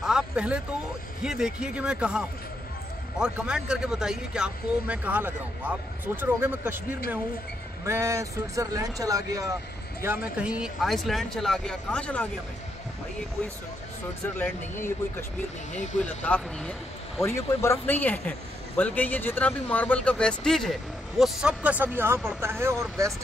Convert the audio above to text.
आप पहले तो ये देखिए कि मैं कहाँ हूँ और कमेंट करके बताइए कि आपको मैं कहाँ लग रहा हूँ। आप सोच रहे होंगे मैं कश्मीर में हूँ, मैं स्विट्ज़रलैंड चला गया या मैं कहीं आइसलैंड चला गया, कहाँ चला गया मैं? भाई ये कोई स्विट्ज़रलैंड नहीं है, ये कोई कश्मीर नहीं है, ये कोई लद्दाख नहीं है और ये कोई बर्फ़ नहीं है, बल्कि ये जितना भी मार्बल का वेस्टेज है वो सब का सब यहाँ पड़ता है। और वेस्टेज।